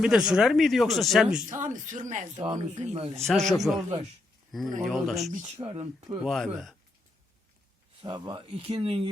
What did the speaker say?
Bir de sürer miydi yoksa sen mi? Sami sürmezdi. Sami bunun sürmezdi. Ben Sen şoför. Yoldaş. Yoldaş. Bir çıkardım. Pı, pı. Vay be. Sabah ikinin.